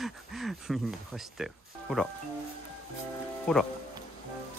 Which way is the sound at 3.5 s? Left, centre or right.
Centre.